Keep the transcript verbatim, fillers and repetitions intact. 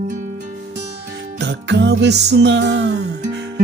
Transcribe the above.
Така весна.